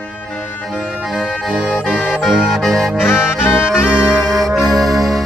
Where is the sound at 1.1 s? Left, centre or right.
Centre.